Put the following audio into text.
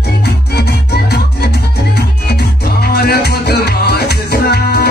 और बदमाश।